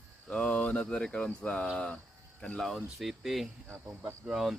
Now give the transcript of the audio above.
So, naa ta diri karon sa Canlaon City. Atong background.